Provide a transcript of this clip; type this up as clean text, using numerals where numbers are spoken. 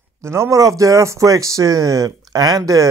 The number of the earthquakes and the